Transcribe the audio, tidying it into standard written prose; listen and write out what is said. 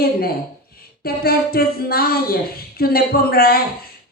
Сине, тепер ти знаєш, що не помреш.